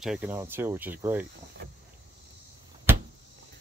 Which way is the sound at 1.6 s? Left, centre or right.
Right.